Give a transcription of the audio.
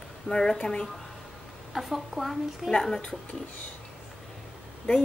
مرة كمان. افك واعمل تاني؟ لا ما تفكيش. دايما.